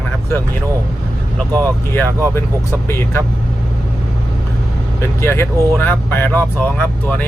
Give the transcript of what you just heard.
นะครับ เครื่องฮีโน่แล้วก็เกียร์ก็เป็น 6 speed ครับ เป็นเกียร์ HO นะครับ 8 รอบ 2 ครับตัวนี้